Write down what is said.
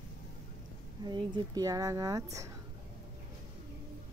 আর এই যে পেয়ারা গাছ।